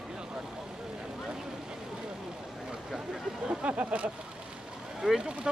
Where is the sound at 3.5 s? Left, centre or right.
Right.